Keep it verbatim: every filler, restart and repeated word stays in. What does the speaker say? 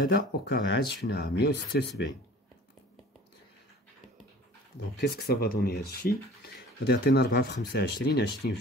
هذا au carré، عاد شفناها مية وستة وسبعين. Donc qu'est-ce que ça va donner هادشي؟ غادي يعطينا ربعة في خمسة عشرين، عشرين.